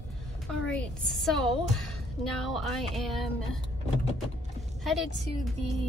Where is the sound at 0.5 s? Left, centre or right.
Centre.